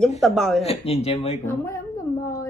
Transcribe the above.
Giống tomboy hả? Nhìn Jamie cũng Không có giống tomboy.